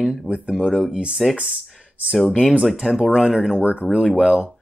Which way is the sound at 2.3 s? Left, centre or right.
Centre.